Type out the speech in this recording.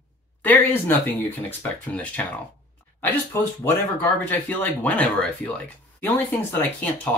There is nothing you can expect from this channel. I just post whatever garbage I feel like whenever I feel like. The only things that I can't talk